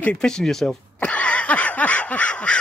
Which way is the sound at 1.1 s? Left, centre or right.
Centre.